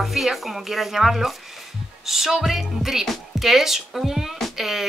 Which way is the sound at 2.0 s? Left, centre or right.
Centre.